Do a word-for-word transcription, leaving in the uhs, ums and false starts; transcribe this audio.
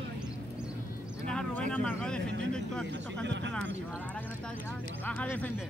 Tienes a Rubén amargado defendiendo y tú aquí tocándote las amigas. Ahora que no está Adrián. Baja a defender.